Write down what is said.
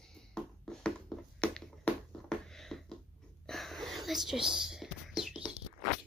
Let's just.